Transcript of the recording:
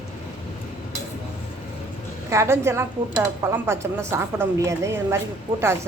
கடைஞ்செல்லாம் கூட்டாக குழம்பு வச்சோம்னா சாப்பிட முடியாது. இது மாதிரி கூட்டாக.